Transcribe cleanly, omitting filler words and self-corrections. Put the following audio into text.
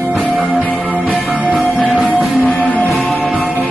(no speech)